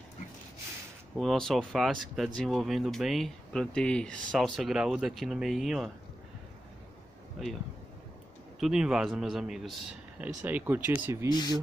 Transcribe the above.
O nosso alface que tá desenvolvendo bem. Plantei salsa graúda aqui no meinho, ó. Aí, ó. Tudo em vaso, meus amigos. É isso aí, curtiu esse vídeo?